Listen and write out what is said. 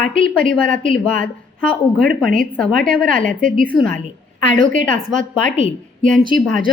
पाटील परिवारातील वाद हा उघडपणे चव्हाट्यावर आल्याचे दिसून आले. ॲडव्होकेट आस्वाद पाटील यांची भाजप.